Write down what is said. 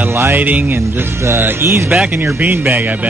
Lighting and just ease back in your beanbag, I bet.